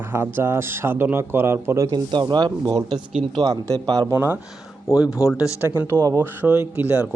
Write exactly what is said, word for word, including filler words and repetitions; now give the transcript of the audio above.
হাজার সাধনা করার পরেও কিন্তু আমরা ভোল্টেজ কিন্তু আনতে পারবো না। ওই ভোল্টেজটা কিন্তু অবশ্যই ক্লিয়ার।